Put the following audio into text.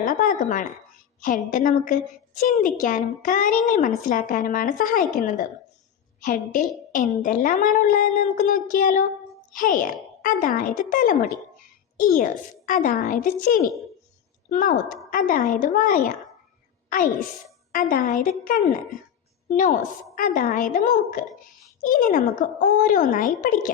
ഭാഗമാണ്. ഹെഡ് നമുക്ക് ചിന്തിക്കാനും കാര്യങ്ങൾ മനസ്സിലാക്കാനുമാണ് സഹായിക്കുന്നത്. ഹെഡിൽ എന്തെല്ലാമാണുള്ളതെന്ന് നമുക്ക് നോക്കിയാലോ? ഹെയർ, അതായത് തലമുടി. ഇയേഴ്സ്, അതായത് ചെവി. മൗത്ത്, അതായത് വായ. ഐസ്, അതായത് കണ്ണ്. നോസ്, അതായത് മൂക്ക്. ഇനി നമുക്ക് ഓരോന്നായി പഠിക്കാം.